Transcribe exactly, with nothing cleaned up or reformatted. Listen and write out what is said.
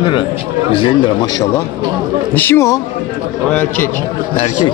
Lira. yüz elli lira maşallah. Dişi mi o? O erkek. Erkek.